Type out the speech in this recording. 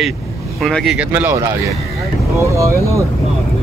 ہن حقیقت میں لاہور آ گئے۔ اوہ آ گیا نا۔